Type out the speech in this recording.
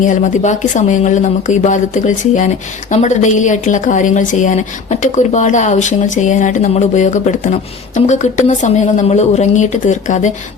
മതി. ബാക്കി സമയങ്ങളിൽ നമുക്ക് ഇബാദത്തുകൾ ചെയ്യാൻ, നമ്മുടെ ഡെയിലി ആയിട്ടുള്ള കാര്യങ്ങൾ ചെയ്യാൻ, മറ്റൊക്കെ ഒരുപാട് ആവശ്യങ്ങൾ ചെയ്യാനായിട്ട് നമ്മൾ ഉപയോഗപ്പെടുത്തണം. നമുക്ക് കിട്ടുന്ന സമയങ്ങൾ നമ്മൾ ഉറങ്ങിയിട്ട് തീർക്കാതെ.